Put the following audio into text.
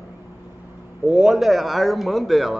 Olha a irmã dela.